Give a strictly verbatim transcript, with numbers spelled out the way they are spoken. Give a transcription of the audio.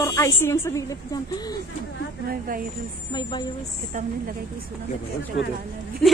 I C yung sumilip dyan. May virus. May virus. Kita mo nilagay ko isuna. Yeah, but let's go there.